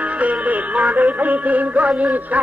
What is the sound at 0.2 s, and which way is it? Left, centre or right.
Music, right.